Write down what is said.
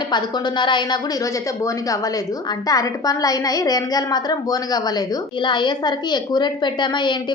11:30 అయినా కూడా ఈ రోజు అయితే బోనిగా అవ్వలేదు. అంటే అరటి పండ్లు అయినాయి, రేణిగాయలు మాత్రం బోనిగా అవ్వలేదు. ఇలా అయ్యేసరికి ఎక్కువ రేటు పెట్టామా ఏంటి,